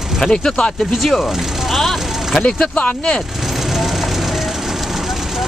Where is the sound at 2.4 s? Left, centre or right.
Left.